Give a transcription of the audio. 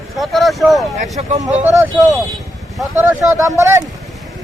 1700। 100 কম। 1700, 1700 দাম বলেন।